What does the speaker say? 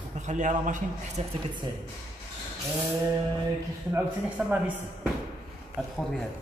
وكنخليها la machine حتى كتسالي. كيخدم عاوتاني حتى la vaisselle هاد ال produit هذا.